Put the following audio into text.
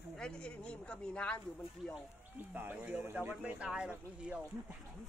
ไอ้นี่มันก็มีน้ำอยู่มันเหี่ยว มันเหี่ยวแต่มันไม่ตายหรอกมันเหี่ยว